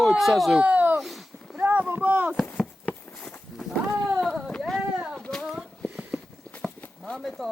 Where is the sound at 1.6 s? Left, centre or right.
Centre.